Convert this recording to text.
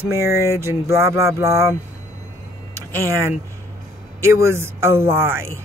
marriage and blah, blah, blah. And it was a lie.